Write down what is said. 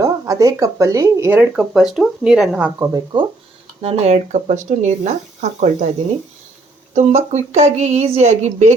ಅದೇ ಕಪ್ಪಲ್ಲಿ 2 ಕಪ್ಪಷ್ಟು ನೀರನ್ನು ಹಾಕ್ಕೋಬೇಕು. ನಾನು 2 ಕಪ್ಪಷ್ಟು ನೀರನ್ನ ಹಾಕ್ಕೊಳ್ತಾ ಇದ್ದೀನಿ. ತುಂಬ ಕ್ವಿಕ್ಕಾಗಿ, ಈಸಿಯಾಗಿ ಬೇಗ.